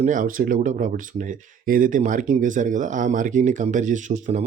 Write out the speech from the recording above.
ఉన్నాయి, అవుట్ సైడ్లో కూడా ప్రాపర్టీస్ ఉన్నాయి. ఏదైతే మార్కింగ్ వేశారు కదా, ఆ మార్కింగ్ని కంపేర్ చేసి చూస్తున్నాము.